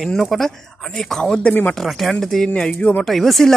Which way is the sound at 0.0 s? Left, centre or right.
Centre.